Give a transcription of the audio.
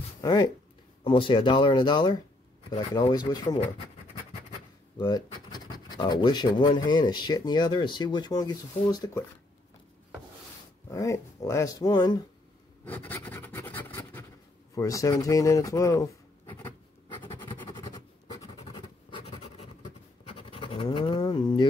All right, I'm going to say $1 and $1, but I can always wish for more. But I wish in one hand and shit in the other and see which one gets the fullest the quicker. All right, last one for a 17 and a 12. No.